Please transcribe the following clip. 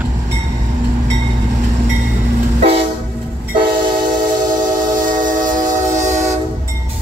(no speech)